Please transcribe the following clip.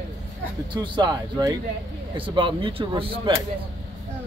The two sides, right? It's about mutual respect.